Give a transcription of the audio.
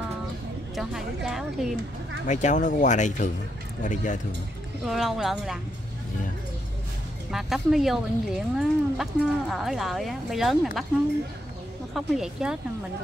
Cho hai đứa cháu thêm. Mấy cháu nó có qua đây thường không? Qua đây chơi thường không? Lâu lâu lận lần. Yeah. Mà cấp nó vô bệnh viện á, bắt nó ở lại á, bây lớn là bắt nó khóc nó dậy chết mình.